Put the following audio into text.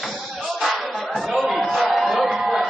Novi.